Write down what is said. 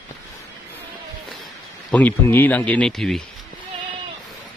Bengi-bengi nang kene dhewe.